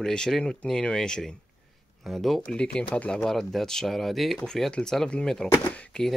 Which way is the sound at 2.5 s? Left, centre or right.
Centre.